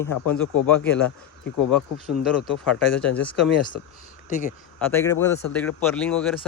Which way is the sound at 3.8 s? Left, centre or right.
Left.